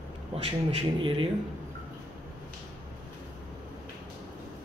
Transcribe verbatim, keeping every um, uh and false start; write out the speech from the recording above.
Washing machine area.